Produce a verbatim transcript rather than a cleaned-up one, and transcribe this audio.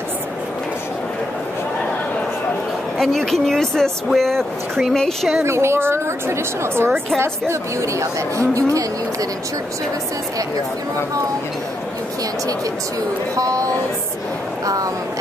And you can use this with cremation, or, cremation or traditional services. or A casket. That's the beauty of it. Mm-hmm. You can use it in church services, at your funeral home. You can take it to halls, um,